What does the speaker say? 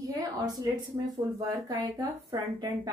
है और स्लिट्स में फुल वर्क आएगा, फ्रंट एंड।